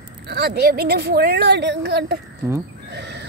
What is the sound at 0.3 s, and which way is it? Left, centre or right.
A woman's voice, right.